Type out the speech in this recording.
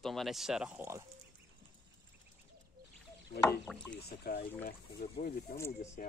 Van egyszerre hal. Vagy egy éjszakáig, mert ez a bojlit nem úgy eszi.